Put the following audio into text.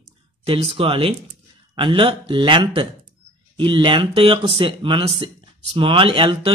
తెలుసుకోవాలి. అందులో లెంత్, ఈ లెంత్ యొక్క మనం స్మాల్ ఎల్తో.